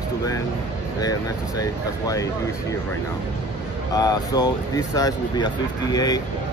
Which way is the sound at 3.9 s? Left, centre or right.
Centre.